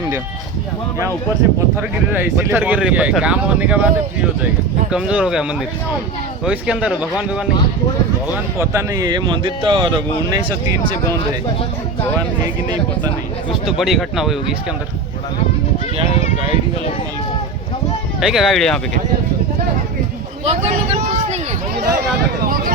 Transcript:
यहाँ ऊपर से पत्थर गिर रहा है, इसीलिए बंद पत्थर गिर रही है, किया है। पत्थर। काम होने के बाद फ्री हो जाएगा। कमजोर हो गया मंदिर। तो इसके अंदर भगवान भगवान नहीं? भगवान पता नहीं है, ये मंदिर तो और 1903 से बंद है, भगवान है कि नहीं पता नहीं। कुछ तो बड़ी घटना हुई होगी इसके अंदर। क्या है, वो गाइड वाला मालूम होगा। है क्या गाइड यहाँ पे क्या? भगवान भगवान कुछ नहीं है।